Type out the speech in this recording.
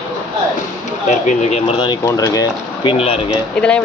Hair பின் இருக்குது, மருதாணி cone இருக்குது, பின்லாம் இருக்குது. இதெல்லாம்.